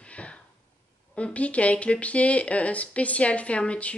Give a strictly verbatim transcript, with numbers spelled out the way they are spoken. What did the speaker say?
On pique avec le pied euh, spécial fermeture.